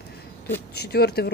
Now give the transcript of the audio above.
Тут четвертый.